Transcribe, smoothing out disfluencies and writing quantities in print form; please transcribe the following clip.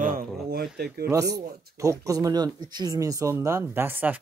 O'yta ko'rsa. 9 million 300 ming so'mdan dastlabki.